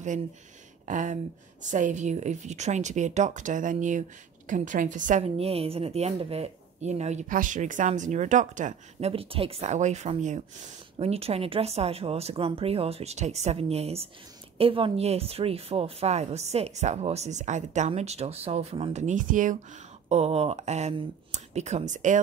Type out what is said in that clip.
In, say, if you train to be a doctor, then you can train for 7 years, and at the end of it, you know, you pass your exams and you're a doctor. Nobody takes that away from you. When you train a dressage horse, a Grand Prix horse, which takes 7 years, if on year 3, 4, 5 or 6 that horse is either damaged or sold from underneath you or becomes ill.